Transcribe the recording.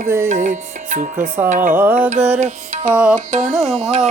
सुखसागर आपण.